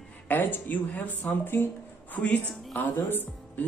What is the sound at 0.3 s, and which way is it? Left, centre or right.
Speech, left.